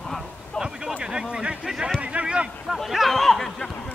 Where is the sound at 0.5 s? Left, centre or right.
Centre.